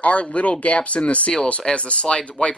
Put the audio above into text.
Are little gaps in the seals as the slide wiper